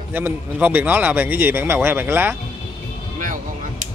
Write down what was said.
Nhưng mình phân biệt nó là bằng cái gì, bằng cái màu hay bằng cái lá? Mèo không anh.